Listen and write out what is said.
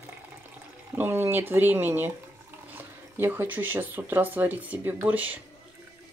Но у меня нет времени. Я хочу сейчас с утра сварить себе борщ.